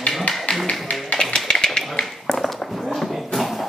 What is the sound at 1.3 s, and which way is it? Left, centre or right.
Tap, centre.